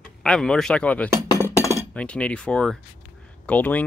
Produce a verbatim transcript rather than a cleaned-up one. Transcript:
I have a motorcycle. I have a nineteen eighty-four Goldwing.